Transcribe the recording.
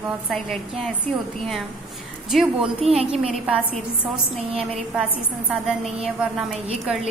बहुत सारी लड़कियां ऐसी होती हैं जो बोलती हैं कि मेरे पास ये रिसोर्स नहीं है, मेरे पास ये संसाधन नहीं है, वरना मैं ये कर।